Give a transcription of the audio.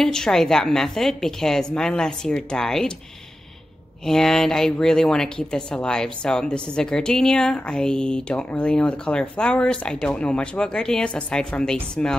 I'm gonna try that method because mine last year died and I really want to keep this alive. So this is a gardenia. I don't really know the color of flowers. I don't know much about gardenias aside from they smell.